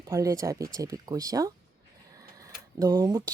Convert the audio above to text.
벌레잡이 제비꽃이요. 너무.